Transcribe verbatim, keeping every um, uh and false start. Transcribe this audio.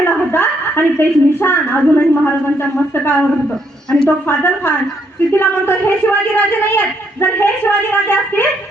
होता आणि ते निशान अजूनही महाराजांच्या मस्तकावर होतं. आणि तो फाजल खान सिद्धीला म्हणतो, हे शिवाजी राजे नाही आहेत. जर हे शिवाजी राजे असतील.